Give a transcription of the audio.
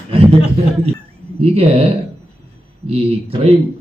ಹೀಗೆ ಈ ಕ್ರೈಮ್.